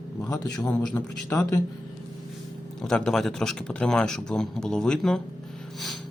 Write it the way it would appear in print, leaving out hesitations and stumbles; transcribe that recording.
Багато чого можна прочитати. Отак, давайте трошки потримаю, щоб вам було видно.